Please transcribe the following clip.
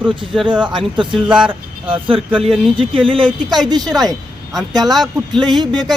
Procedure आणि तहसीलदार circle यांनी जी केलेली आहे ती कायदेशीर आहे आणि त्याला कुठलंही बेकायदेशीर.